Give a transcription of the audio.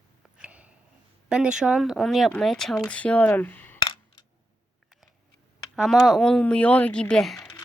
Ben de şu an onu yapmaya çalışıyorum. Ama olmuyor gibi.